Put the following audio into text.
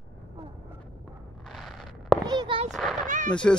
Hey, you guys, Mrs.